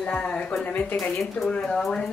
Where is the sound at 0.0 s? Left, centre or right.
Left.